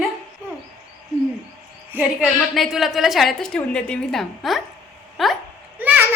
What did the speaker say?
घरी करमत नाही तुला, तुला शाळेतच ठेवून देते मी. थांब. हां हां.